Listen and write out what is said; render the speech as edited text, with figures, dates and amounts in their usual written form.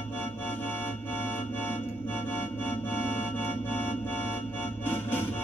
(no speech)